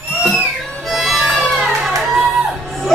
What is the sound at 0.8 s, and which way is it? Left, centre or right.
Music, centre.